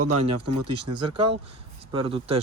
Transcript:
Складання автоматичних дзеркал. Спереду теж.